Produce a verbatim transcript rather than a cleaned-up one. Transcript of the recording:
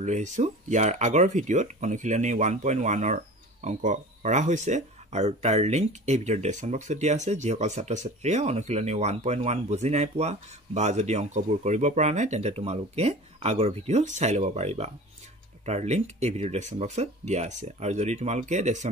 লৈ আহিছোঁ। ইয়াৰ আগৰ ভিডিঅ'ত অনুশীলনী ওৱান পইণ্ট ওৱানৰ অংক কৰা হৈছে আৰু তাৰ লিংক এই ভিডিঅ'ৰ ডেছক্ৰিপশ্যন বক্সত দিয়া আছে। যিসকল ছাত্ৰ ছাত্ৰীয়ে অনুশীলনী one point one বুজি নাই পোৱা বা যদি অংকবোৰ কৰিব পৰা নাই, তেন্তে তোমালোকে আগৰ ভিডিঅ' চাই ল'ব পাৰিবা। তাৰ লিংক এই ভিডিঅ'ৰ ডেছক্ৰিপশ্যন বক্সত দিয়া আছে। আৰু যদি তোমালোকে ডেছক্ৰিপশ্যন।